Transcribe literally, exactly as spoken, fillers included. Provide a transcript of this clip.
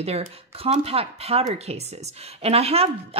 They're compact powder cases. And I have